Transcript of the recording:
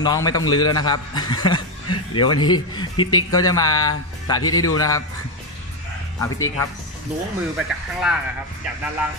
น้องไม่ต้องลื้อแล้วนะครับ เดี๋ยววันนี้พี่ติ๊กเขาจะมาสาธิตให้ดูนะครับ พี่ติ๊กครับ ล้วงมือไปจากข้างล่างอะครับ จากด้านล่าง